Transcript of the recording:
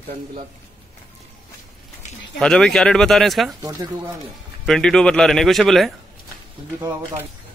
ख्वाजा भाई क्या रेट बता रहे हैं इसका? 22 का। 22 बतला रहे हैं, नेगोशिएबल है? कुछ भी थोड़ा बहुत।